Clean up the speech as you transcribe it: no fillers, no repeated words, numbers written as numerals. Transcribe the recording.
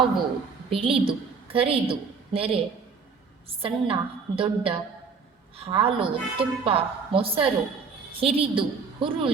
ಬಿಳಿದು ಕರಿದು ನೆರೆ ಸಣ್ಣ ದೊಡ್ಡ ಹಾಲು ತುಪ್ಪ ಮೊಸರು ಹಿರಿದು ಹುರುಳಿ.